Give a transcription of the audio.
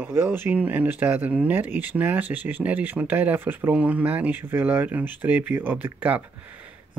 Nog wel zien en er staat er net iets naast, dus is net iets van tijd afgesprongen, maakt niet zoveel uit, een streepje op de kap.